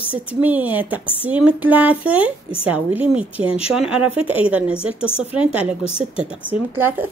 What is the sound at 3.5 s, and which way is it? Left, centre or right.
Speech, left.